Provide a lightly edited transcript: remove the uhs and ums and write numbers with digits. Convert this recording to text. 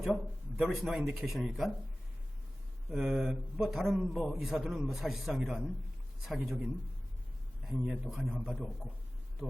There is no indication이니까 뭐 다른 뭐 이사들은 뭐 사실상 이러한 사기적인 행위에 또 관여한 바도 없고 또.